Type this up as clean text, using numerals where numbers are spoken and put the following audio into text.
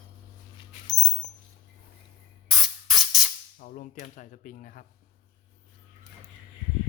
เป่าลมเตรียมใส่สปริงนะครับ